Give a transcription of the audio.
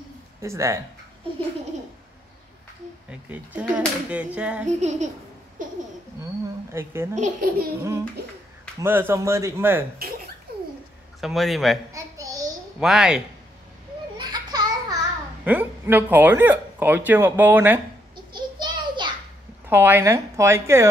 Is that? អីគេចាអីគេចាអីគេហ្នឹងមើលសុំមើលតិចមើលសុំមើលតិចមើល Why? ណាខើហ៎ នៅក្រោយនេះក្រោយជើងបបោហ្នឹងថយហ្នឹងថយគេ។